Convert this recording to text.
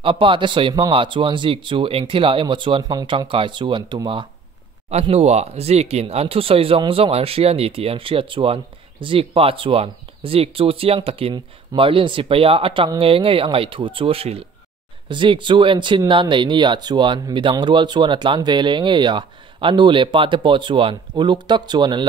A pa te sawi hmangah chuan Zeke chu eng thilah emaw chuan hmang tangkai chu an tum a. A hnuah Zeke-in an thusawi zawng zawng an hria ni tih an hriat chuan Zeke pa chuan Zeke chu chiang takin Merlin sipaia a tang ngei ngei a ngaih thu chu a hrilh. Zeke chu enchhin nan neih ni ah chuan midang rual chuan a tlan ve leh ngei a, a nu leh pa te pawh chuan uluk tak chuan an lo.